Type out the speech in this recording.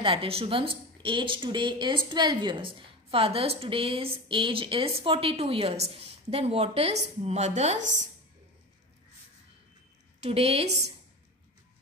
That is, Shubham's age today is 12 years. Father's today's age is 42 years. Then what is mother's today's